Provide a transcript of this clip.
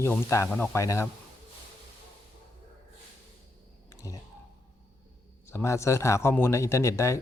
ยมต่างกันออกไปนะครับ นี่นะ สามารถ search หาข้อมูลในอินเทอร์เน็ตได้